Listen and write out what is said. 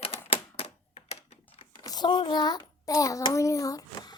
Sonra beyaz oynuyor.